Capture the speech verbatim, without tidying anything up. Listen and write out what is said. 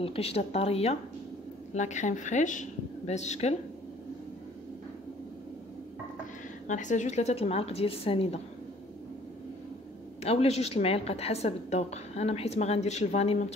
القشده الطريه، la crème fraîche بهذا الشكل. غنحتاجو ثلاثة المعالق ديال السنيده اولا جوج المعالق حسب الذوق. أنا حيت ما غنديرش ال vanille. ما.